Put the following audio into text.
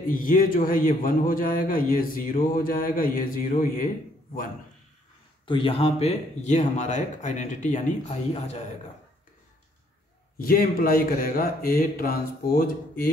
ये जो है ये 1 हो जाएगा, ये 0 हो जाएगा, ये 0, ये 1। तो यहाँ पे ये हमारा एक आइडेंटिटी यानी आई आ जाएगा। ये इम्प्लाई करेगा A transpose A।